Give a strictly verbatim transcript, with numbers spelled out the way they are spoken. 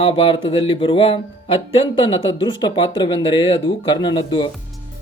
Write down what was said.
ಮಹಾಭಾರತದಲ್ಲಿ ಬರುವ ಅತ್ಯಂತ ನತದೃಷ್ಟ ಪಾತ್ರವೆಂದರೆ ಅದು ಕರ್ಣನದ್ದು.